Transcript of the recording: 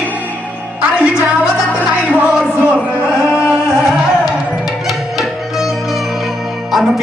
अरे हिच्या आवाजात नाही हो जोर. अन.